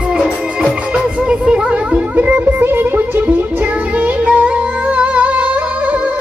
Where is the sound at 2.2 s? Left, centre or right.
Right.